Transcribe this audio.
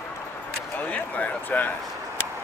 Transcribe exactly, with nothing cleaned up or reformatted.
Oh, you might have.